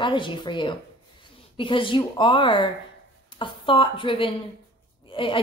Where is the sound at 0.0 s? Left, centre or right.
Left.